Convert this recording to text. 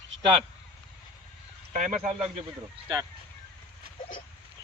Start. Timer ચાલુ રાખજો મિત્રો. સ્ટાર્ટ.